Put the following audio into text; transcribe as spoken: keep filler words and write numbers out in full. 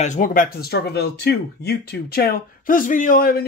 Guys, welcome back to the Struggleville two YouTube channel. For this video, I have a